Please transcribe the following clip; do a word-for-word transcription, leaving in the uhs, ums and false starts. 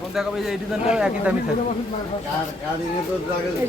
এখন দেখাবো এই যে এই ডিজাইনটাও একই দামই থাকবে।